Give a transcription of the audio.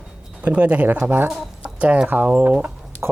เพื่อนๆจะเห็นนะครับว่าแจ้เขา